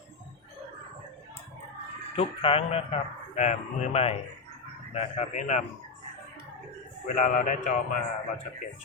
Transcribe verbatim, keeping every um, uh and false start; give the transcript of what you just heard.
ทุกครั้งนะครับมือใหม่ นะครับแนะนำ เวลาเราได้จอมาเราจะเปลี่ยน